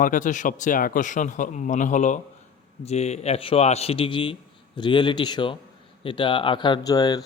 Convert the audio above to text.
আমার কাছে সবচেয়ে আকর্ষণ মনে হলো যে 180 degree reality show, এটা আকাশ জয়ের।